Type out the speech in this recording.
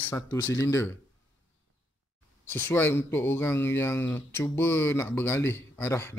Satu silinder. Sesuai untuk orang yang cuba nak beralih arah.